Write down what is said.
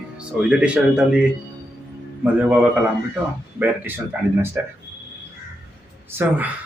So ಇದೇ T ಶರ್ಟಲ್ಲಿ ಮದುವೆಗೆ ಹೋಗ್ಬೇಕಲ್ಲ ಅಂದ್ಬಿಟ್ಟು ಬೇರೆ ಟಿ ಶರ್ಟ್ ತಗೊಂಡಿದ್ದೀನಿ ಅಷ್ಟೇ. ಸೊ.